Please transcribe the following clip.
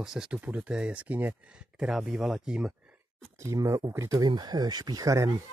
Sestupu do té jeskyně, která bývala tím úkrytovým špícharem.